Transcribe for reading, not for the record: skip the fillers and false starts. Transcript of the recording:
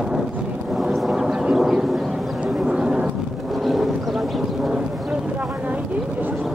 Sí, es que la calle. Caballos lo tragan aire, eso es.